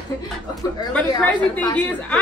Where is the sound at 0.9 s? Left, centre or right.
Centre.